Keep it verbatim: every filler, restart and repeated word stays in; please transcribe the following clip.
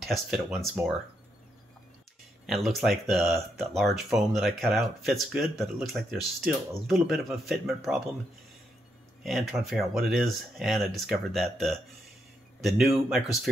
Test fit it once more. And it looks like the, the large foam that I cut out fits good, but it looks like there's still a little bit of a fitment problem. And trying to figure out what it is, and I discovered that the, the new microsphere